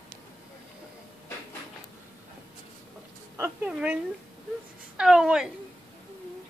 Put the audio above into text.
I mean, so much.